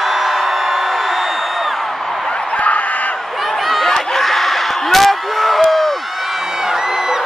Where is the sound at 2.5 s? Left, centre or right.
Left.